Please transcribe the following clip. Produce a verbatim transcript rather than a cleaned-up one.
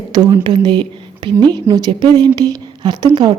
చెప్తూ ఉంటుంది. పిన్ని, నువ్వు చెప్పేదేంటి అర్థం కావట్లేదు.